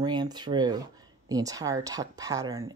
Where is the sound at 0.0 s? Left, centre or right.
Centre.